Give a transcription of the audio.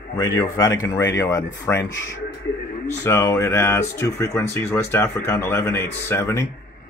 Radio Vatican Radio and French. So it has two frequencies, West Africa on 11870.